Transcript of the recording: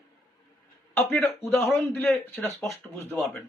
আপনি একটা উদাহরণ দিলে সেটা স্পষ্ট বুঝতে পারবেন।